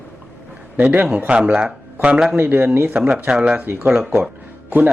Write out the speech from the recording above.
ในเรื่องของความรัก ความรักในเดือนนี้สำหรับชาวราศีกรกฎคุณ